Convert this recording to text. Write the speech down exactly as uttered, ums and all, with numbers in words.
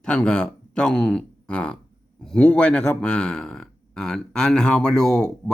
ท่านก็ต้องอ่า หูไว้นะครับอ่า อ่านอ่านฮาวมาโด